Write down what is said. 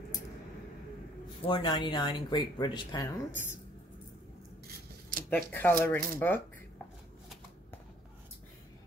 $4.99 in Great British Pounds. The coloring book.